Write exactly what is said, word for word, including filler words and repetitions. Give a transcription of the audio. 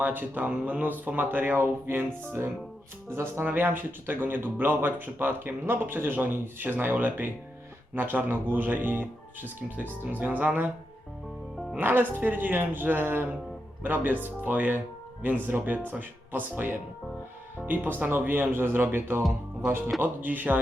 Macie tam mnóstwo materiałów, więc y, zastanawiałem się, czy tego nie dublować przypadkiem, no bo przecież oni się znają lepiej na Czarnogórze i wszystkim, co jest z tym związane. No ale stwierdziłem, że robię swoje, więc zrobię coś po swojemu. I postanowiłem, że zrobię to właśnie od dzisiaj.